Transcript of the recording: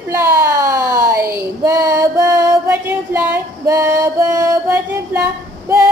Butterfly, b b butterfly, b b butterfly.